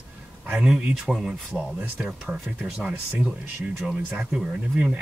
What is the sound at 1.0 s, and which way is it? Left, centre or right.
Speech, centre.